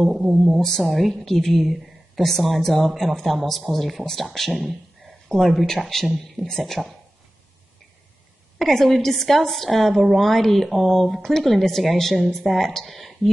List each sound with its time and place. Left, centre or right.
0.1 s speech: centre
0.4 s a woman's voice: centre
8.5 s a woman's voice: centre